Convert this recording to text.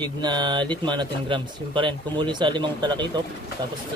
Jig na litma na 10 grams. Yun pa rin, kumuli sa limang talakitok. Tapos.